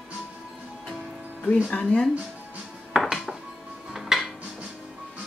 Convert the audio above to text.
Green onion.